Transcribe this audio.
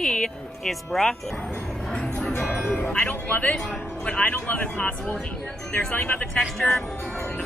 Is broccoli. I don't love it, but I don't love Impossible meat. There's something about the texture, the